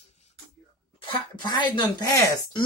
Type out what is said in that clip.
Pride done passed.